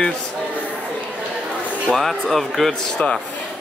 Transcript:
Lots of good stuff.